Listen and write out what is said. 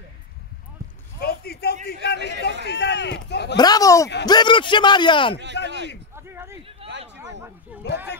Cofnij, cofnij, Kamil, cofnij za nim! Brawo! Wywróć się, Marian! Za nim! Dobrze.